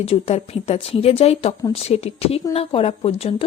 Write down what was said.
জুতার ফিতা ছিঁড়ে যায় তখন সেটি ঠিক না করা পর্যন্ত।